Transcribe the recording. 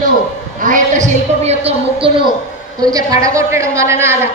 ఆ యొక్క శిల్పం యొక్క ముక్కును కొంచెం పడగొట్టడం వలన అది.